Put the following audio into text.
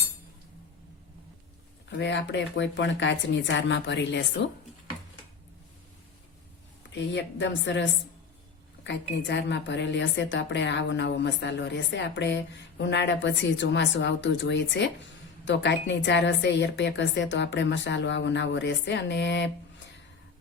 હવે આપણે કોઈ પણ કાચની જારમાં ભરી લેશું. એ એકદમ સરસ કાચની જારમાં ભરેલી હશે તો આપણે આવો નવો મસાલો રહેશે. આપણે ઉનાળા પછી ચોમાસું આવતું જ હોય છે, તો કાચની જાર હશે, એરપેક હશે તો આપણે મસાલો આવો નવો રહેશે અને.